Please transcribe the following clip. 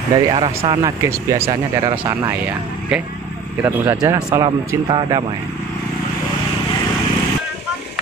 Dari arah sana guys, biasanya dari arah sana ya. Oke, kita tunggu saja. Salam cinta damai.